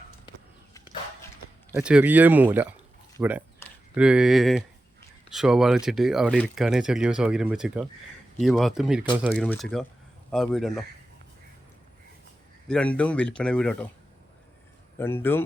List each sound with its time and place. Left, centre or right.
1.7 s speech: centre
12.6 s speech: centre
14.9 s speech: centre